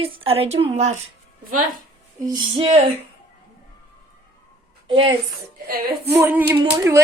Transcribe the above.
Aracım var. Var. J. Yes. Evet. Money money.